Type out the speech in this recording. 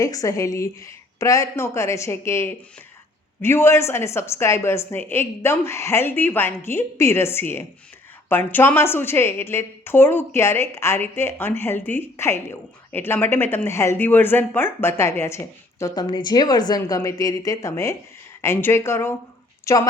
દરેક સહેલી પ્રયત્નો કરે છે કે વ્યૂઅર્સ અને સબસ્ક્રાઈબર્સને એકદમ હેલ્ધી વાનગી પીરસીએ, પણ ચોમાસું છે એટલે થોડું ક્યારેક આ રીતે અનહેલ્ધી ખાઈ લેવું. એટલા માટે મેં તમને હેલ્ધી વર્ઝન પણ બતાવ્યા છે. તો તમને જે વર્ઝન ગમે તે રીતે તમે એન્જોય કરો.